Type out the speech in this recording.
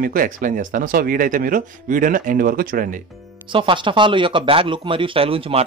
మీకు ఎక్స్ప్లెయిన్ చేస్తాను. సో వీడైతే మీరు వీడియోను ఎండ్ వరకు చూడండి. So first of all ఈ యొక్క బ్యాగ్ లుక్ మరియు స్టైల్ గురించి.